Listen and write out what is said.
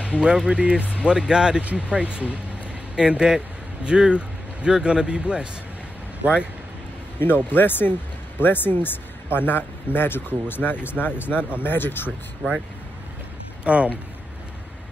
Whoever it is, what a God that you pray to, and that you're gonna be blessed, right? You know, blessings are not magical. It's not a magic trick, right?